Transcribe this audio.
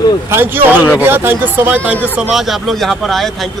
Thank you all media, thank you so much, thank you so much. आप लोग यहाँ पर आए, thank you.